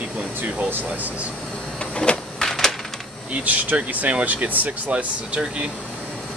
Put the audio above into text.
Equaling 2 whole slices. Each turkey sandwich gets 6 slices of turkey.